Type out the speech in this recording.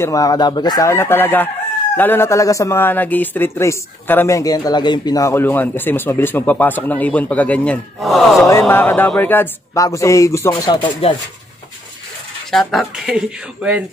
Mga kadabarkads, lalo na talaga sa mga nag-street race. Karamihan ganyan talaga yung pinakakulungan kasi mas mabilis magpapasok ng ibon pagka ganyan. So ayun mga kadabarkads, bago sa gusto kong i-shoutout dyan. Shoutout kay Wen.